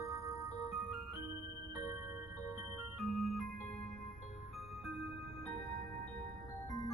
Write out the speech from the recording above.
(no speech)